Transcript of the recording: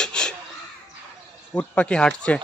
উট পাখি হাঁটছে।